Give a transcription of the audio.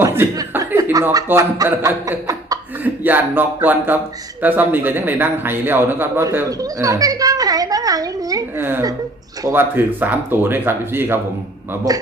สินอกก่อน ย่านนอกก่อนครับ แต่ซ้ำนี่ก็ยังได้นั่งไห้แล้วนะครับว่าแต่เออ นั่งไหนั่งไหอีหลี เออเพราะว่าถือสามตัวด้วยครับพี่ครับผมมาบอก